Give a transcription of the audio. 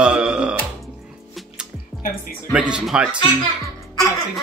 Have a seat, sweetie. Making some hot tea. Hot tea.